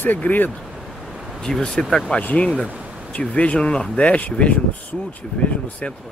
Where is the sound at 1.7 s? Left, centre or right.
Centre.